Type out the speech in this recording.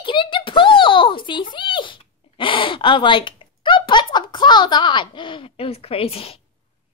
Get in the pool, Cece! I was like, go put some clothes on! It was crazy.